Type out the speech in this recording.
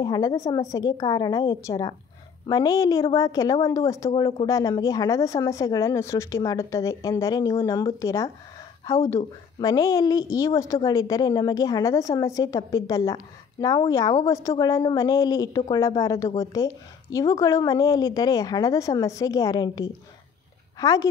ಹಣದ ಸಮಸ್ಯೆಗೆ ಕಾರಣ ಎಚ್ಚರ. ಮನೆಯಲ್ಲಿರುವ ಕೆಲವೊಂದು ವಸ್ತುಗಳು ಕೂಡ ನಮಗೆ ಹಣದ ಸಮಸ್ಯೆಗಳನ್ನು ಸೃಷ್ಟಿ ಮಾಡುತ್ತದೆ ಎಂದರೆ ನೀವು ನಂಬುತ್ತೀರಾ? ಹೌದು, ಮನೆಯಲ್ಲಿ ಈ ವಸ್ತುಗಳಿದ್ದರೆ ನಮಗೆ ಹಣದ ಸಮಸ್ಯೆ ತಪ್ಪಿದ್ದಲ್ಲ. ನಾವು ಯಾವ ವಸ್ತುಗಳನ್ನು ಮನೆಯಲ್ಲಿ ಇಟ್ಟುಕೊಳ್ಳಬಾರದು ಗೊತ್ತೇ? ಇವುಗಳು ಮನೆಯಲ್ಲಿದ್ದರೆ ಹಣದ ಸಮಸ್ಯೆ ಗ್ಯಾರಂಟಿ. ಹಾಗೆ.